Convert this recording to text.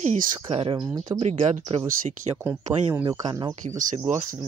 É isso, cara. Muito obrigado pra você que acompanha o meu canal, que você gosta do